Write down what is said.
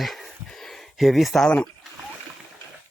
Heavy സാധനം.